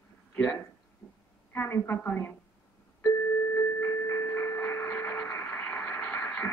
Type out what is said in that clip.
9. Kámin Katalin.